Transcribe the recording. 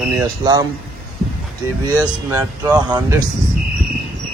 নিয়ে আসলাম TVS metro 100 CC.